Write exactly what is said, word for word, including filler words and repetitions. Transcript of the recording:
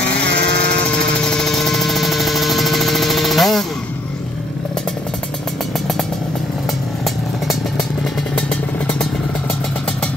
(no speech)